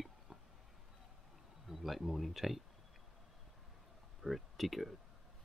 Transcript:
Late morning tea. Pretty good.